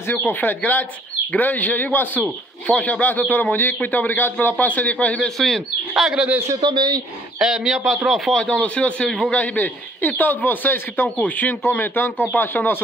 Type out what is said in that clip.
Brasil com frete grátis, Granja Iguaçu. Forte abraço, doutora Monique, muito obrigado pela parceria com a RB Suíno. Agradecer também minha patroa forte, Dona Lucila Silva, divulga RB. E todos vocês que estão curtindo, comentando, compartilhando nosso